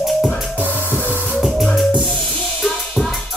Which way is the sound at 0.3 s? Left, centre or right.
Left.